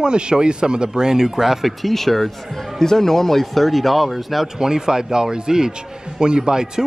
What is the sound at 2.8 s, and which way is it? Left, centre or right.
Speech, centre.